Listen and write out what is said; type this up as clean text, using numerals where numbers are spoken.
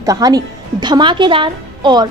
कहानी धमाकेदार और।